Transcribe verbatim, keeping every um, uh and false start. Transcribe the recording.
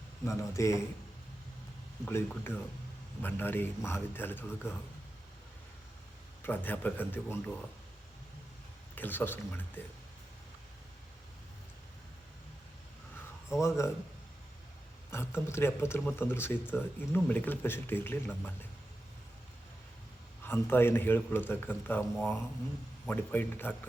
ನಾನು ಅದೇ ಗುಳೇದಗುಡ್ಡ ಭಂಡಾರಿ ಮಹಾವಿದ್ಯಾಲಯದೊಳಗೆ ಪ್ರಾಧ್ಯಾಪಕ ಅಂತ ತಿಳ್ಕೊಂಡು ಕೆಲಸ ಶುರು ಮಾಡಿದ್ದೆ. ಆವಾಗ ಹತ್ತೊಂಬತ್ತು ನೂರ ಎಪ್ಪತ್ತೊಂಬತ್ತು ಅಂದರೂ ಸಹಿತ ಇನ್ನೂ ಮೆಡಿಕಲ್ ಫೆಸಿಲಿಟಿ ಇರಲಿಲ್ಲ ನಮ್ಮಲ್ಲಿ. ಅಂಥ ಏನು ಹೇಳಿಕೊಳ್ಳತಕ್ಕಂಥ ಮಾಡಿಫೈಡ್ ಡಾಕ್ಟರ್.